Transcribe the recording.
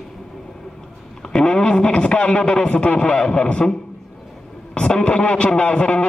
እነኚህ ህዝብ እስካሉ ድረስ ኢትዮጵያ አይፈርስም። ጽንፈኞችና ዘረኞች።